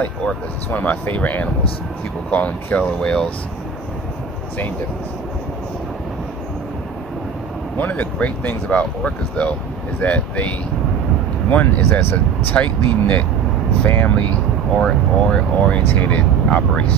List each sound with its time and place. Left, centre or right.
0.7 s speech: left
3.0 s speech: centre
7.7 s speech: left
11.5 s speech: left
12.5 s speech: left
13.8 s speech: left
14.8 s speech: centre